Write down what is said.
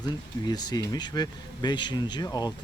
Üyesiymiş ve 5. 6.